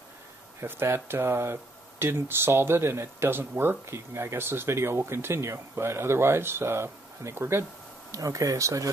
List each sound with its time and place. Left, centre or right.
0.6 s speech: right
8.1 s speech: right